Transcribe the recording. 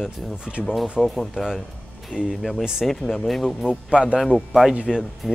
No futebol não foi ao contrário. E minha mãe sempre, minha mãe, meu padrasto, meu pai de verdade.